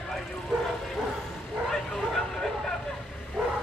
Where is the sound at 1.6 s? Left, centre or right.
Centre.